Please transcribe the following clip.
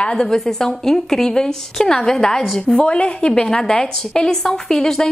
Vocês são incríveis. Que na verdade, Voller e Bernadette, eles são filhos da